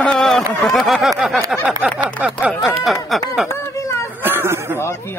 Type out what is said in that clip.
आपकी।